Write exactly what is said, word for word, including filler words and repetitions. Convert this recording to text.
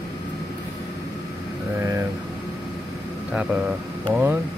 And then type of one.